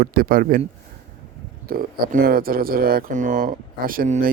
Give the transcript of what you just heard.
করতে পারবেন। তো আপনারা যারা যারা এখনও আসেন নাই।